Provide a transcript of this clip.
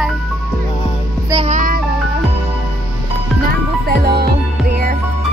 Bye. Say hi, Baba. Nangu fellow there.